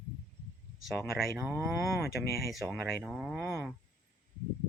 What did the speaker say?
สองอะไรเนาะเจ้าแม่ให้สองอะไรเนาะ